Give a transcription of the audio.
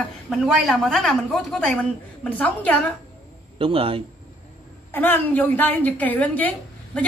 Mình quay là mà tháng nào mình có tiền mình sống hết trơn á. Đúng rồi. Em nói anh vô người ta Việt kiều anh Chiến.